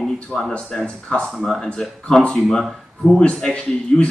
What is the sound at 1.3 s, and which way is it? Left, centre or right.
Speech, centre.